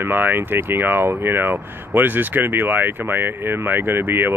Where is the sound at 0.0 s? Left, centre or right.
Right.